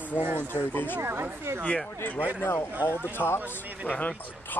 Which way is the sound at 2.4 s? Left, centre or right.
Left.